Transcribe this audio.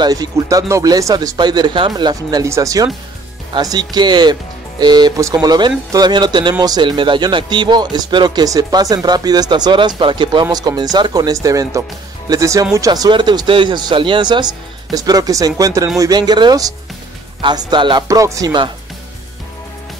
La dificultad nobleza de Spider-Ham, la finalización. Así que, pues como lo ven, todavía no tenemos el medallón activo. Espero que se pasen rápido estas horas para que podamos comenzar con este evento. Les deseo mucha suerte a ustedes y a sus alianzas. Espero que se encuentren muy bien, guerreros. Hasta la próxima.